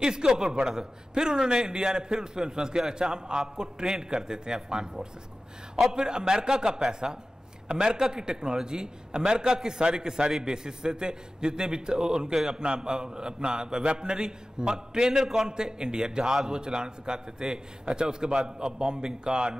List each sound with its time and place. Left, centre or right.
0.0 s a man's voice: right